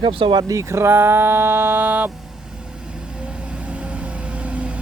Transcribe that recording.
ครับสวัสดีครับ